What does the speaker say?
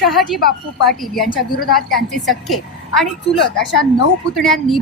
शहाजी बापू पाटील यांच्या विरोधात त्यांचे सख्खे आणि चुलत अशा 9 पुतण्यांनी.